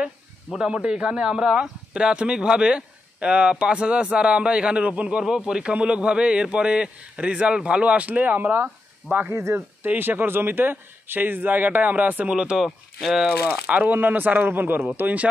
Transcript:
মোটামুটি এখানে আমরা প্রাথমিকভাবে 5000 চারা আমরা এখানে রোপণ করব পরীক্ষামূলকভাবে। এরপরে রেজাল্ট ভালো আসলে আমরা বাকি যে 23 একর জমিতে সেই জায়গাটায় আমরা আছে মূলত আরও অন্যান্য চারা রোপণ করব। তো।